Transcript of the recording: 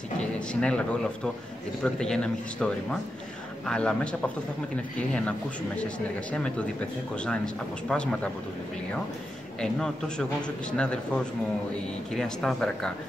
Και συνέλαβε όλο αυτό, γιατί πρόκειται για ένα μυθιστόρημα. Αλλά μέσα από αυτό θα έχουμε την ευκαιρία να ακούσουμε σε συνεργασία με το ΔΗΠΕΘΕ Κοζάνης αποσπάσματα από το βιβλίο, ενώ τόσο εγώ όσο και η συνάδελφός μου, η κυρία Σταύρακα,